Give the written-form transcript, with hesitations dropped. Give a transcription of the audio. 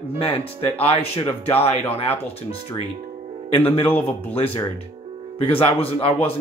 Meant that I should have died on Appleton Street in the middle of a blizzard because I wasn't.